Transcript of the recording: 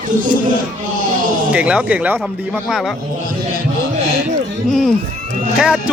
เก่งแล้วเก่งแล้วทำดีมากๆแล้ว แค่